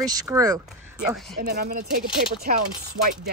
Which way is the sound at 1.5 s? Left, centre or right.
Right.